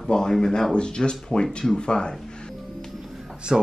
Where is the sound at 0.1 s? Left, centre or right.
Centre.